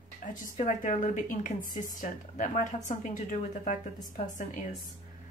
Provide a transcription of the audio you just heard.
I just feel like they're a little bit inconsistent. That might have something to do with the fact that this person is